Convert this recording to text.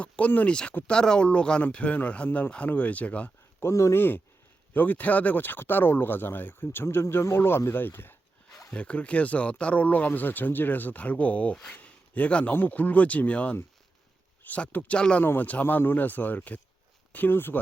꽃눈이 자꾸 따라 올라가는 표현을 하는 거예요. 제가 꽃눈이 여기 태아되고 자꾸 따라 올라가잖아요. 그럼 점점점 올라갑니다, 이게. 예, 그렇게 해서 따라 올라가면서 전지를 해서 달고, 얘가 너무 굵어지면 싹둑 잘라 놓으면 자마 눈에서 이렇게 튀는 수가.